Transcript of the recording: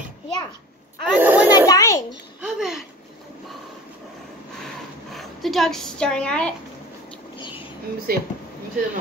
Yeah. I'm the one that's dying. Oh, bad. The dog's staring at it. Let me see. Let me see the.